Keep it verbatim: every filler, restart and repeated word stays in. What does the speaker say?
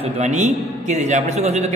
શોધવાની કીધી છે. આપણે શું કરશું? તો કે